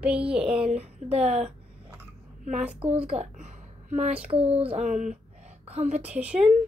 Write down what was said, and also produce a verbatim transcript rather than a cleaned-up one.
Be in the my school's got my school's um competition.